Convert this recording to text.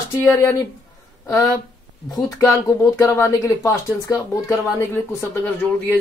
Year यानी भूतकाल को बोध करवाने के लिए, पास्ट टेंस का बोध करवाने के लिए कुछ शब्द अगर जोड़ दिए।